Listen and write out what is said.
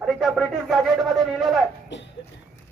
आणि त्या ब्रिटिश गॅजेटमध्ये लिहिलेलं आहे.